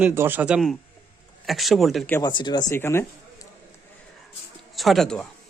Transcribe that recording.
10,100 ভোল্টের ক্যাপাসিটার আছে এখানে 6টা দেওয়া।